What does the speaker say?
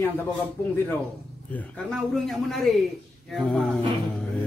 Nyang saboh gampông sidroe. Ya. Karena ureueng nyang menarik. Ya, Pak. Ya.